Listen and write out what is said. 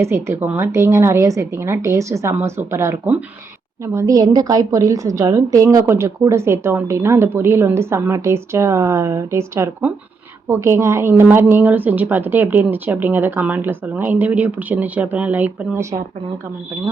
சேர்த்துக்கோங்க. தேங்காய் நிறைய சேர்த்திங்கன்னா டேஸ்ட்டு செம்ம சூப்பராக இருக்கும். நம்ம வந்து எந்த காய் பொரியல் செஞ்சாலும் தேங்காய் கொஞ்சம் கூட சேர்த்தோம் அப்படின்னா அந்த பொரியல் வந்து செம்ம டேஸ்ட்டாக இருக்கும். ஓகேங்க, இந்த மாதிரி நீங்களும் செஞ்சு பார்த்துட்டு எப்படி இருந்துச்சு அப்படிங்கிறத கமெண்ட்டில் சொல்லுங்கள். இந்த வீடியோ பிடிச்சிருந்துச்சு அப்படின்னா லைக் பண்ணுங்கள், ஷேர் பண்ணுங்கள், கமெண்ட் பண்ணுங்கள்.